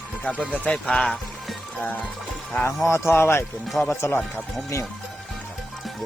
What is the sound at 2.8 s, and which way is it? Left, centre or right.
Speech, left.